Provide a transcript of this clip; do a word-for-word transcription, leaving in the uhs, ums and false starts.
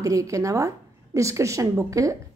ആഗ്രഹിക്കുന്നവർ ഡിസ്ക്രിപ്ഷൻ ബുക്കിൽ.